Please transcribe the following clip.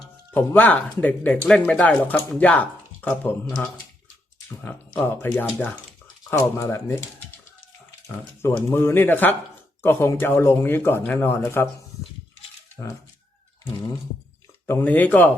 ผมว่าเด็กๆเล่นไม่ได้หรอกครับมันยากครับผมนะฮะ ก็พยายามจะเข้ามาแบบนี้ ส่วนมือนี่นะครับ ก็คงจะเอาลงนี้ก่อนแน่นอนนะครับ ตรงนี้ก็